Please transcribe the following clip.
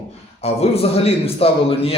А ви взагалі не ставили ніякі.